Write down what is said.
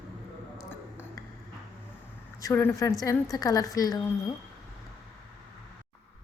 చూడండి ఫ్రెండ్స్, ఎంత కలర్ఫుల్గా ఉందో.